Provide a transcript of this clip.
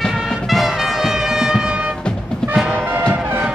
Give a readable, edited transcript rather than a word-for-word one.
(no speech)